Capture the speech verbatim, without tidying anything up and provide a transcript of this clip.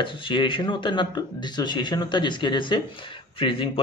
Association होता है, ना तो डिसोसिएशन होता है, जिसकी वजह से फ्रीजिंग।